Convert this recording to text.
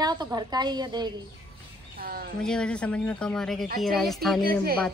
तो घर का ही ये देगी। मुझे वैसे समझ में कम आ रहा है क्योंकि ये राजस्थानी में बात।